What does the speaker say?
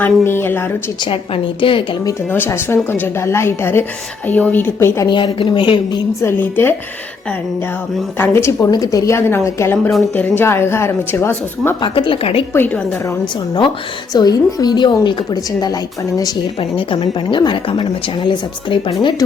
அண்ணி எல்லாரும் chit chat பண்ணிவிட்டு கிளம்பிட்டு இருந்தோம். சஷ்வந்த் கொஞ்சம் டல்லாகிட்டார், ஐயோ வீட்டுக்கு போய் தனியாக இருக்கணுமே அப்படின்னு சொல்லிட்டு. அண்ட் தங்கச்சி பொண்ணுக்கு தெரியாது நாங்கள் கிளம்புறோன்னு தெரிஞ்சால் அழுக ஆரம்பிச்சிருவா. ஸோ சும்மா பக்கத்தில் கடைக்கு போயிட்டு வந்துடுறோம்னு சொன்னோம். ஸோ இந்த வீடியோ உங்களுக்கு பிடிச்சிருந்தா லைக் பண்ணுங்கள், ஷேர் பண்ணுங்கள், கமெண்ட் பண்ணுங்கள். மறக்காமல் நம்ம சேனலை சப்ஸ்கிரைப் பண்ணுங்கள்.